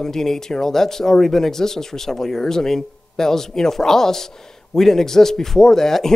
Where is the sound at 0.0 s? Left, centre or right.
Centre.